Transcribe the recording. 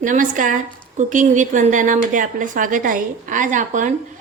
नमस्कार, cooking with वंदनामध्ये आपलं स्वागत आहे. आज आपण